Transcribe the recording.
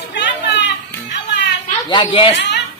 Ya, guys.